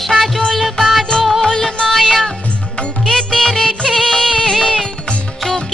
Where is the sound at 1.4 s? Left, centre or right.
Centre.